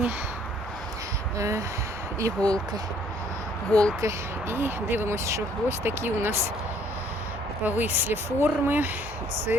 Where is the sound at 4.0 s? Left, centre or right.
Right.